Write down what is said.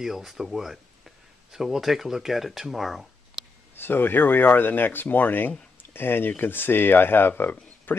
Peels the wood. So we'll take a look at it tomorrow. So here we are the next morning, and you can see I have a pretty